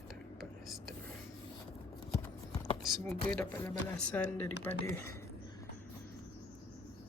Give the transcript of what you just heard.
Semoga dapatlah balasan daripada.